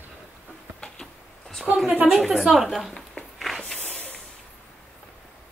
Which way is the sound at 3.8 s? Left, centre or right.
Left.